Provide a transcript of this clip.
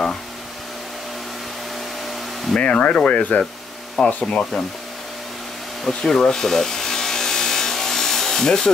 Man, right away is that awesome looking. Let's do the rest of it. And this